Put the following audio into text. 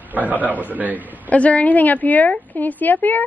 I thought that was an egg. Is there anything up here? Can you see up here?